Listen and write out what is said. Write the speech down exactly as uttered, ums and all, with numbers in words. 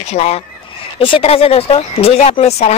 खिलाया। इसी तरह से दोस्तों जीजा अपने सरहा।